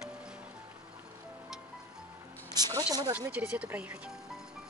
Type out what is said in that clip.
Короче, мы должны через эту проехать.